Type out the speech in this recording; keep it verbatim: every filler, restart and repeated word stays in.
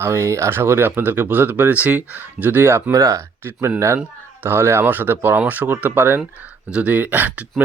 আমি আশা করি আপনাদেরকে বোঝাতে পেরেছি। যদি আপনারা ট্রিটমেন্ট নেন তাহলে আমার সাথে পরামর্শ করতে পারেন। যদি ট্রিটমেন্ট।